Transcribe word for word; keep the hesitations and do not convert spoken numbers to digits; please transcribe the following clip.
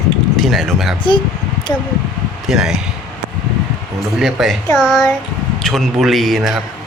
ที่ไหนรู้ไหมครับ ที่จ ที่ไหน ผมเรียกไป จอย ชลบุรีนะครับ